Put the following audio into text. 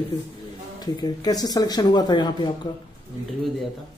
ठीक है, कैसे सिलेक्शन हुआ था यहाँ पे आपका? इंटरव्यू दिया था।